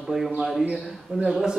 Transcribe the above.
Banho-maria. O negócio.